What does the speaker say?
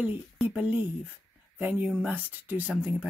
Believe, then you must do something about